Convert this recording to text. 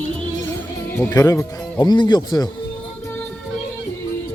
뭐 별의 없는 게 없어요.